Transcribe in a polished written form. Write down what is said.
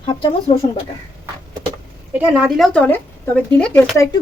Half চামচ রসুন বাটা। এটা না দিলেও চলে, তবে দিলে টেস্টটা একটু।